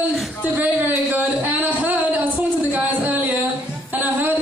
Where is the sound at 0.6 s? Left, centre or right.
Right.